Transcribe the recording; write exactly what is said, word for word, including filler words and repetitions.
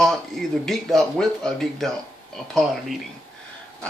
Either geeked out with or geeked out upon a meeting.